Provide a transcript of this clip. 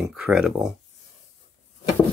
Incredible.